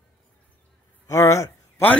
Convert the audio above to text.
All right. Bye.